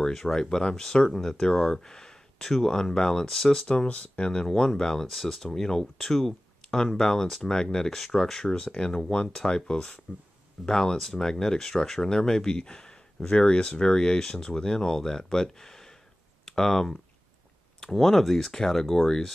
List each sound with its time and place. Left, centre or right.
0.0 s speech: centre
3.6 s speech: left
4.6 s speech: centre
8.5 s speech: left
10.1 s speech: centre
10.6 s speech: centre